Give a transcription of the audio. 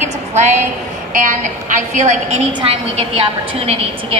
Get to play, and I feel like anytime we get the opportunity to get